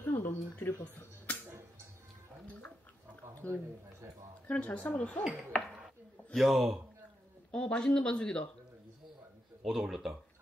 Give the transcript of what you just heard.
너무 들이붓어. 계란 잘 삶아졌어. 야. 맛있는 반숙이다. 얻어 걸렸다.